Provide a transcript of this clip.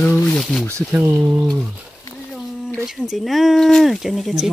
Giờ ngủ sư theo. Đối chuyện gì nữa cho nên cho chị.